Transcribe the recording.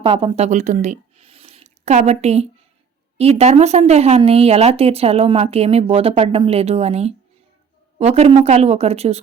పాపం తగులుతుంది. కాబట్టి ఈ ధర్మ సందేహాన్ని ఎలా తీర్చాలో మాకేమీ బోధపడడం లేదు అని ఒకరి ముఖాలు ఒకరు.